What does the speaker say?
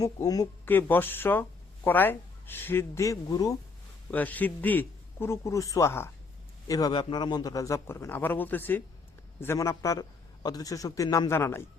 অমুককে বশ করায় সিদ্ধি গুরু সিদ্ধি কুরু কুরু স্বাহা, এভাবে আপনারা মন্ত্রটা জপ করবেন। আবার বলতেছি, যেমন আপনার অদৃশ্য শক্তির নাম জানা নাই,